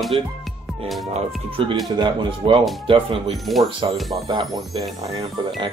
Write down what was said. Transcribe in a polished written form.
And I've contributed to that one as well. I'm definitely more excited about that one than I am for the